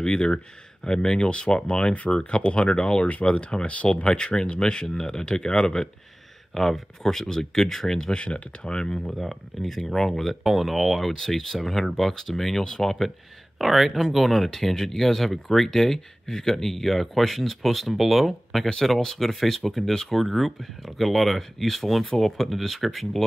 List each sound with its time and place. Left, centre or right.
0.0 s a sound: left
0.8 s speech: centre; by 3.9 s left
3.9 s speech: left
6.5 s speech: centre
8.1 s speech: left
9.1 s speech: centre
10.4 s speech: centre
13.6 s speech: centre